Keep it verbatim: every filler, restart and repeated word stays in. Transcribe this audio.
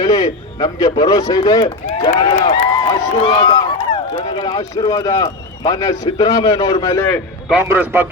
ಹೇಳಿ ನಮ್ಗೆ ಭರವಸೆ ಇದೆ. ಜನಗಳ ಆಶೀರ್ವಾದ, ಜನಗಳ ಆಶೀರ್ವಾದ ಮಾನ್ಯ ಸಿದ್ದರಾಮಯ್ಯನವರ ಮೇಲೆ ಕಾಂಗ್ರೆಸ್ ಪಕ್ಷ.